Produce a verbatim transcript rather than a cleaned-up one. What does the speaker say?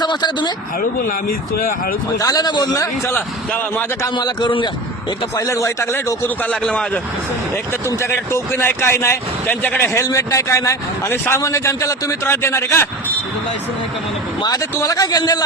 समजता का तुम्ही? हळू बोल ना, आम्ही तुला हळूच बोल. झालं ना बोलणं? चला चला, माझं काम मला करून घ्या. एक तर पहिलंच वैतागलंय, डोकं दुखायला लागलं माझं. एक तर तुमच्याकडे टोपी नाही, काय नाही, त्यांच्याकडे हेल्मेट नाही, काय नाही आणि सामान्य जनतेला तुम्ही त्रास देणार आहे का? तुझं लायसन आहे का मला बघ. माझं तुम्हाला काय घेणं?